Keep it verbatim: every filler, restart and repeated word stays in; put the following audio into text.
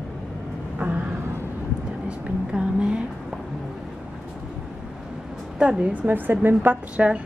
A tady spinkáme. Tady jsme v sedmém patře.